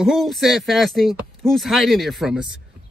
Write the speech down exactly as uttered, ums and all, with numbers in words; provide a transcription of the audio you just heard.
Who said fasting? Who's hiding it from us?